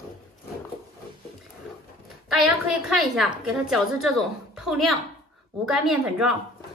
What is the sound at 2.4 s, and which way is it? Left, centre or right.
A woman's voice, centre.